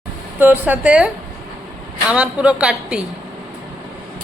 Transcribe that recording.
তোর সাথে আমার পুরো কাটতি।